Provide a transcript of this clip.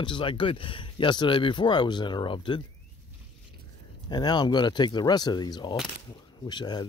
Much as I could yesterday before I was interrupted. And now I'm going to take the rest of these off. Wish I had.